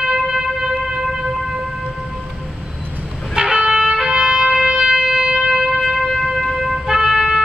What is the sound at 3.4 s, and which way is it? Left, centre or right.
Trumpet, centre.